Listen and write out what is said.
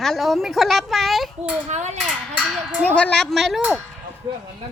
ฮัลโหลมีคนรับไหม ปู่เขาแหละเขาจะเรียก มีคนรับไหมลูก เอาเครื่องอันนั้น